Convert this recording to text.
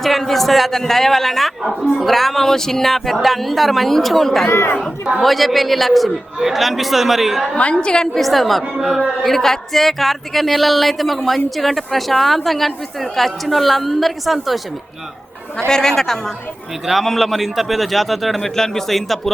మంచిగా అనిపిస్తుంది. అతని దయ వలన గ్రామము చిన్న పెద్ద అందరు మంచిగా ఉంటారు. భోజపల్లి లక్ష్మి. ఎట్లా అనిపిస్తుంది మరి? మంచిగా అనిపిస్తుంది మాకు. ఇక్కడికి వచ్చే కార్తీక నెలల్లో అయితే మాకు మంచిగా అంటే ప్రశాంతంగా అనిపిస్తుంది. ఇక్కడికి వచ్చిన వాళ్ళందరికీ సంతోషమే. నా పేరు వెంకటమ్మ. మీ గ్రామంలో మరి ఇంత పెద్ద జాతర జరగడం ఎట్లా అనిపిస్తుంది? ఇంత?